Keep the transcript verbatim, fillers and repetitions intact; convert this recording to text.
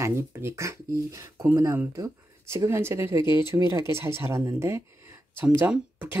안 이쁘니까 이 고무나무도 지금 현재도 되게 조밀하게 잘 자랐는데 점점 북향.